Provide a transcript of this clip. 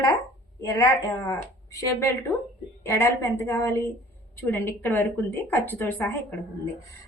ఎలా shape belt ఎడల్పు ఎంత కావాలి చూడండి, ఇక్కడ వరకు ఉంది, ఖర్చుతో సహా ఇక్కడ ఉంది.